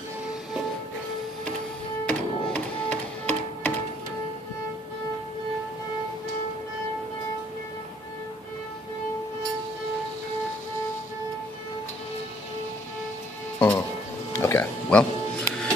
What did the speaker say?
Okay, well,